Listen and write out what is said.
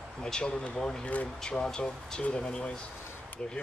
My children were born here in Toronto, two of them anyways. They're here.